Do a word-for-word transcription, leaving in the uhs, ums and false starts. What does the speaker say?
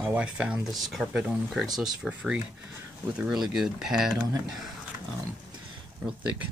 My wife found this carpet on Craigslist for free with a really good pad on it. Um, real thick.